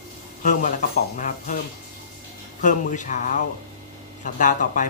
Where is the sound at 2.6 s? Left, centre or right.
Left.